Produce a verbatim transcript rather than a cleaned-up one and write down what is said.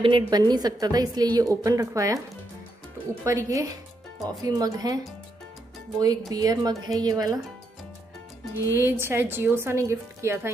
Cabinet बन नहीं सकता था इसलिए ये ओपन रखवाया। तो ऊपर ये कॉफ़ी मग है, वो एक बियर मग है ये वाला, ये शायद जियोसा ने गिफ्ट किया था।